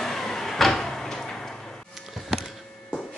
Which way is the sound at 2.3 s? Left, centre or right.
Centre.